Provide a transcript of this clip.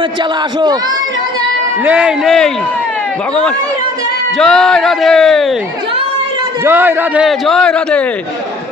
চালা আসো। নেই নেই ভগবান। জয় রাধে, জয় রাধে, জয় রাধে।